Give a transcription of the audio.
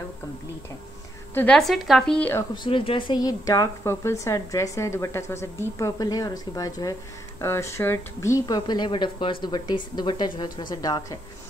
वो कंप्लीट है। तो that's it. काफ़ी खूबसूरत ड्रेस है ये, डार्क पर्पल सा ड्रेस है, दुपट्टा थोड़ा सा डीप पर्पल है और उसके बाद जो है शर्ट भी पर्पल है, but of course दुपट्टा जो है थोड़ा सा डार्क है।